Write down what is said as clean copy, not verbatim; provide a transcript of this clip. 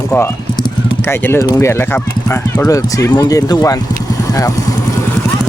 ก็ ใกล้จะเลิกโรงเรียนแล้วครับอ่ะก็เลิก4 โมงเย็นทุกวันนะครับ